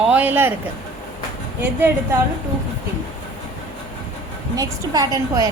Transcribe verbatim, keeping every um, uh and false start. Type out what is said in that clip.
ராயலாக இருக்குது. எது எடுத்தாலும் two fifty. Next pattern போயிடலாம்.